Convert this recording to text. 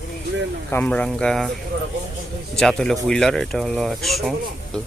কামরাঙ্গা জাত হলো হুইলার, এটা হলো 100।